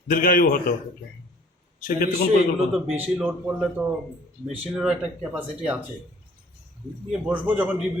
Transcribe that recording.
দীর্ঘায়ু হতো, সেক্ষেত্রে কোন পরিকল্পনা? নিশ্চয়ই এগুলো তো বেশি লোড পড়লে তো মেশিনেরও একটা ক্যাপাসিটি আছে। নিয়ে বসবো যখন রিভিউ।